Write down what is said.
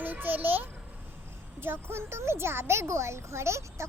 চেলে। যখন তুমি যাবে গোয়াল ঘরে।